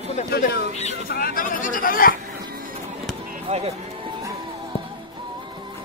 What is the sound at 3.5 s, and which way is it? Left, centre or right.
Speech, right.